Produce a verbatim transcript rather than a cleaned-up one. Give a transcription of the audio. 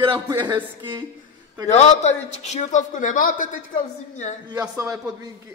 Je hezký. Tak jo, tady kšiltovku nemáte teďka v zimě. Jasové podmínky.